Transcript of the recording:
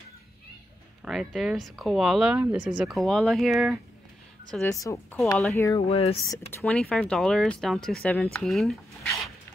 Right there's koala. This is a koala here. So this koala here was $25 down to $17.